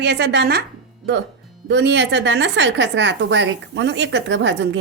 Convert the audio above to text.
याचा दाणा दोन्ही याचा दाणा सारखाच राहतो बारीक, म्हणून एकत्र भाजून घ्या.